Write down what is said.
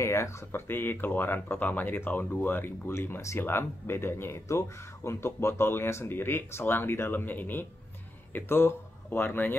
Ya, seperti keluaran pertamanya di tahun 2005 silam. Bedanya itu untuk botolnya sendiri, selang di dalamnya ini itu warnanya